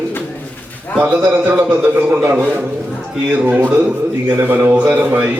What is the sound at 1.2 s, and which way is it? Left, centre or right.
A man's voice, right.